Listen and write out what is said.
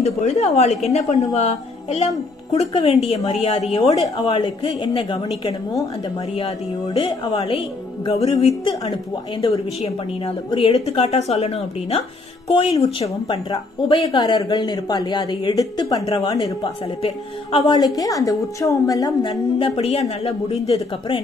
பொழுது அவளுக்கு என்ன பண்ணுவா, எல்லாம் கொடுக்க வேண்டிய மரியாதையோடு அவளுக்கு என்ன கவனிக்கணுமோ அந்த மரியாதையோடு அவளை கௌரவித்து அனுப்புவா. எந்த ஒரு விஷயம் பண்ணினாலும் ஒரு எடுத்துக்காட்டா சொல்லணும் அப்படின்னா, கோயில் உற்சவம் பண்றா, உபயகாரர்கள்னு இருப்பா இல்லையா, அதை எடுத்து பண்றவான்னு இருப்பா சில பேர். அவளுக்கு அந்த உற்சவம் எல்லாம் நல்லபடியா நல்லா முடிந்ததுக்கு அப்புறம்.